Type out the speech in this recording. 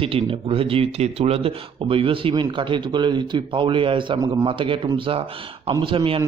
සිටින්න. ගෘහ ජීවිතය තුළද ඔබ ඉවසීමෙන් කටයුතු කළ යුතුයි. පවුලේ අය සමග මතගැටුම් සහ අඹුසැමියන්.